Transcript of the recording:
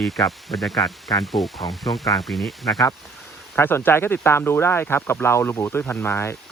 กับบรรยากาศการปลูกของช่วงกลางปีนี้นะครับ ใครสนใจก็ติดตามดูได้ครับกับเราลุงหมูตุ้ยพันไม้